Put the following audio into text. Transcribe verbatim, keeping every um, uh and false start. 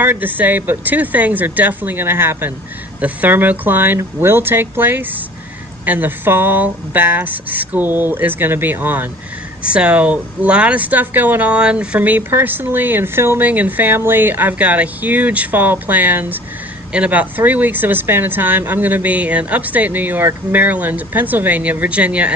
Hard to say, but two things are definitely gonna happen. The thermocline will take place, and the fall bass school is gonna be on. So a lot of stuff going on for me personally and filming and family. I've got a huge fall planned. In about three weeks of a span of time, I'm gonna be in upstate New York, Maryland, Pennsylvania, Virginia,